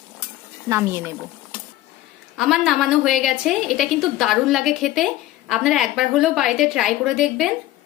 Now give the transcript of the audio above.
নামিয়ে নেব। আমার নামানো হয়ে গেছে। এটা কিন্তু দারুণ লাগে খেতে, আপনারা একবার হলেও বাড়িতে ট্রাই করে দেখবেন।